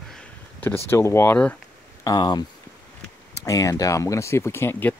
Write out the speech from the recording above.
to distill the water. And we're going to see if we can't get